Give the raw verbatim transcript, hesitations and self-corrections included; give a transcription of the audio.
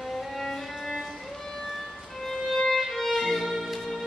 (no speech)